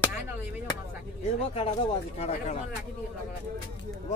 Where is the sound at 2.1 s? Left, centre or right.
Left.